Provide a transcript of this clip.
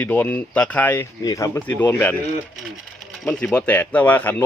โดนตะไคร่นี่ครับ มันสิโดนแบบนี้ มันสิบ่แตกแต่ว่าขัน